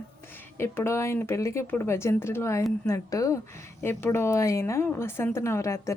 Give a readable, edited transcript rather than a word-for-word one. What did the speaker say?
ఎప్పుడో ఆయన పెళ్ళికి ఇప్పుడు భజంత్రులు వాయించినట్టు ఎప్పుడో అయినా వసంత నవరాత్రి.